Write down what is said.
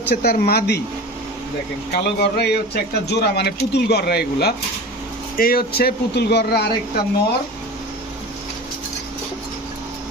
হচ্ছে তার মাদি। দেখেন কালো গররা, এই হচ্ছে একটা জোড়া, মানে পুতুল গররা এগুলা। এই হচ্ছে পুতুল গররা আরেকটা নর।